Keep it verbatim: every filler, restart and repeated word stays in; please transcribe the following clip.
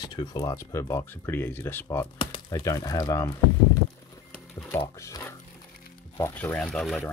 Two full arts per box. They're pretty easy to spot. They don't have um the box, the box around the lettering.